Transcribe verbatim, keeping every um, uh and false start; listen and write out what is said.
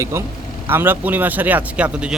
আলাইকুম। আমরা পূর্ণিমা শাড়ি আজকে আপনাদের জন্য।